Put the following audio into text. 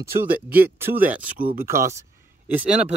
Get to that screw because it's in a